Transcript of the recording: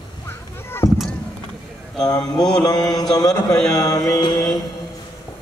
ताम्बूलं समर्पयामि।